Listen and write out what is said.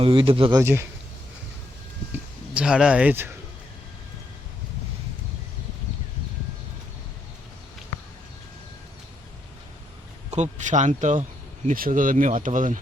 विविध प्रकारचे झाडं आहेत. खूप शांत निसर्गरम्य वातावरण.